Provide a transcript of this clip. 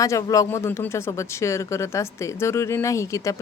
माझ्या ब्लॉगमधून तुमच्यासोबत शेअर करत असते. जरुरी नाही की त्या.